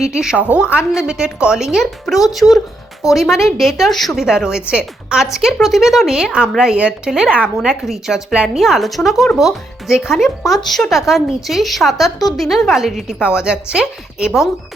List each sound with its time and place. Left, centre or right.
0.1 s a woman's voice: centre
0.3 s speech: right
0.8 s a woman's voice: centre
4.2 s a woman's voice: centre
7.1 s a woman's voice: centre